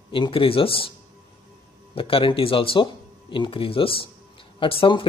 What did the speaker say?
increases, the current is also increases. At some